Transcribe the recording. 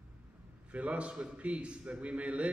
Fill us with peace that we may live.